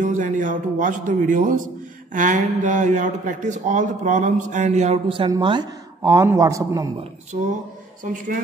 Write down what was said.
And you have to watch the videos and you have to practice all the problems and you have to send my on WhatsApp number. So some students.